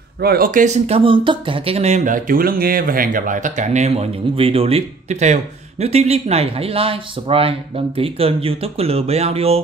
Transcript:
Rồi ok, xin cảm ơn tất cả các anh em đã chú ý lắng nghe và hẹn gặp lại tất cả anh em ở những video clip tiếp theo. Nếu thích clip này hãy like, subscribe, đăng ký kênh YouTube của LB Audio.